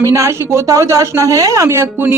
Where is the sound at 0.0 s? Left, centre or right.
Right.